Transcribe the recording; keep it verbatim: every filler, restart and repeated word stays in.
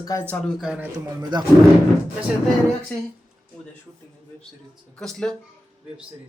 काय चालू आहे काय नाही तुम्हाला मी दाखवतो. कशा तयारी अक्षय? उद्या शूटिंग वेब सिरीजचं. कसलं? Web series.